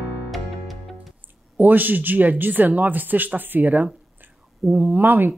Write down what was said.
Hoje, dia 19, sexta-feira, o mal.